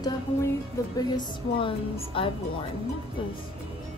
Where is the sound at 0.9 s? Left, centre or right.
Centre.